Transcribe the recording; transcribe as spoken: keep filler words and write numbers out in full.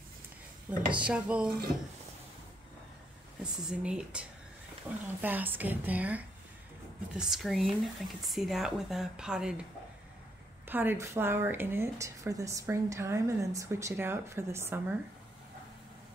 Little shovel. This is a neat little basket there with the screen. I could see that with a potted potted flower in it for the springtime and then switch it out for the summer.